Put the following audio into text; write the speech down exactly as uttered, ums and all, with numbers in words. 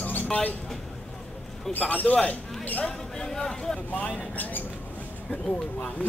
ไป สงสารด้วย ไม้ โอ้ยหวัง